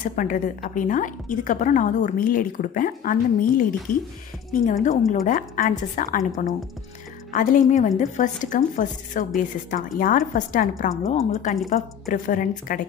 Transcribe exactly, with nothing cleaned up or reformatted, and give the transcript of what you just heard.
பண்ணுறது அப்படின்னா, இதுக்கப்புறம் நான் வந்து ஒரு மெயில் ஐடி கொடுப்பேன். அந்த மெயில் ஐடிக்கு நீங்கள் வந்து உங்களோட ஆன்சர்ஸை அனுப்பணும். அதுலேயுமே வந்து first come first serve basis தான். யார் ஃபஸ்ட்டு அனுப்புகிறாங்களோ அவங்களுக்கு கண்டிப்பாக ப்ரிஃபரன்ஸ் கிடைக்கும்.